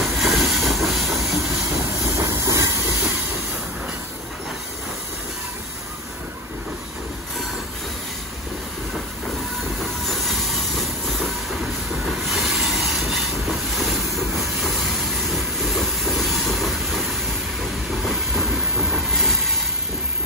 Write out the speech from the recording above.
(no speech)